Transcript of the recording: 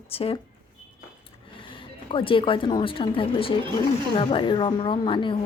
হচ্ছে যে কয়দিন অনুষ্ঠান থাকবে সেই কদিন পুরা বাড়ি রমরম মানে।